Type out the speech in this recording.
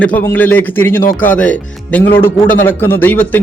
അനുഭവങ്ങളിലേക്ക് തിരിഞ്ഞു നോക്കാതെ നിങ്ങളോട് കൂടെ നടക്കുന്ന ദൈവത്തെ.